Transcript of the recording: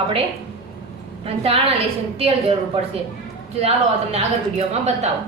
આપણે ધાણા લેશે, તેલ જરૂર પડશે. ચાલો, તમને આગળ વિડીયોમાં બતાવું.